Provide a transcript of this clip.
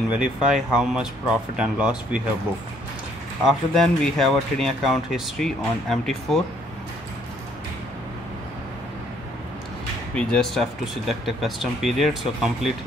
Verify how much profit and loss we have booked. After then we have a trading account history on MT4. We just have to select a custom period, so complete.